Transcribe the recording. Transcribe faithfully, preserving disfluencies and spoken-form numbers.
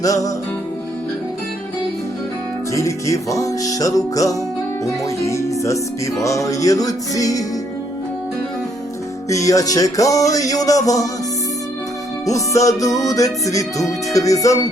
Тільки ваша рука у моїй заспіває руці. Я чекаю на вас у саду, де цвітуть хризантеми.